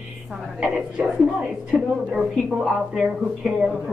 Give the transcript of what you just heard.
And it's just nice to know there are people out there who care, who